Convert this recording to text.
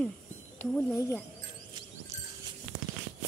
धूल नहीं है।